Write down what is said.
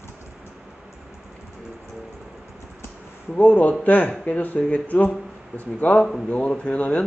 그 거울 어때? 깨졌어 이겠죠? 됐습니까? 그럼 영어로 표현하면.